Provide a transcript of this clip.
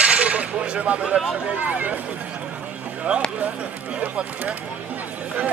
Że mamy lepsze miejsce. No, ile patrzcie?